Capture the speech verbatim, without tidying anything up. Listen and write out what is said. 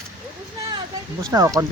Ubos na. Ubos na, oh, konti.